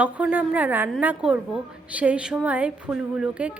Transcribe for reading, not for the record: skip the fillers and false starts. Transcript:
যখন আমরা রান্না করব সেই সময় ফুলগুলোকে।